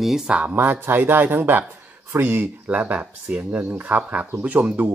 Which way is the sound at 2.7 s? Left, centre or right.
Right.